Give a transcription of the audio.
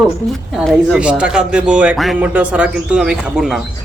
20 টাকা দেবো, এক নম্বরটা ছাড়া কিন্তু আমি খাবো না।